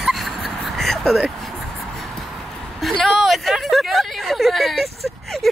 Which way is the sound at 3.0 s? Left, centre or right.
Centre.